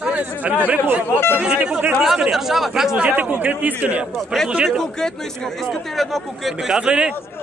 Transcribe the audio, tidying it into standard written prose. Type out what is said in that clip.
Ами добре, предложете конкретни искания. Предложете конкретни искания. Ето ви конкретно искане. Искате ли едно конкретно искане? Казвай ли?